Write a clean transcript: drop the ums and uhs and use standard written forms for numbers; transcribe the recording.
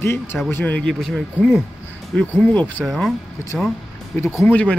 자, 보시면 여기 보시면 고무, 여기 고무가 없어요. 그쵸? 여기도 고무 집어야.